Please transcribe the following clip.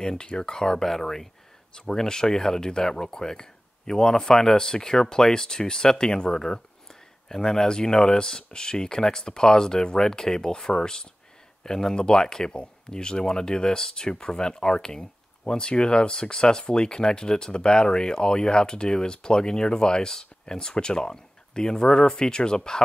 Into your car battery. So we're going to show you how to do that real quick. You want to find a secure place to set the inverter, and then as you notice, she connects the positive red cable first and then the black cable. You usually want to do this to prevent arcing. Once you have successfully connected it to the battery, all you have to do is plug in your device and switch it on. The inverter features a